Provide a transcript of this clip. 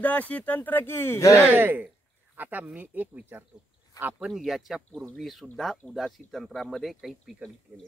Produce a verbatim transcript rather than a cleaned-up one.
उदासी तंत्र की जय. आता मी एक विचारतो, आपण याच्या पूर्वी सुद्धा उदासी तंत्रामध्ये काही पिकं घेतलेले.